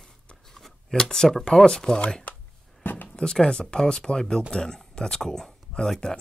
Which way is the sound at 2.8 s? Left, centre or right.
Left.